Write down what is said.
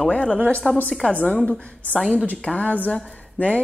Elas já estavam se casando, saindo de casa, né?